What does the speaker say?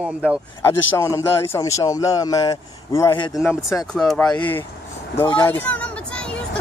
Them though. I'm just showing them love. They told me show them love, man. We right here at the number 10 club right here. Little youngest. You know, number 10 used to